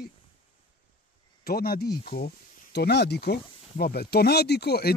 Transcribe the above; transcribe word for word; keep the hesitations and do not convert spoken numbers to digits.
Tonadico? Tonadico? Vabbè, Tonadico e